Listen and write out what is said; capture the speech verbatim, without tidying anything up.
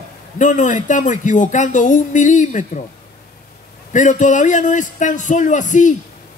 No nos estamos equivocando un milímetro. Pero todavía no es tan solo así.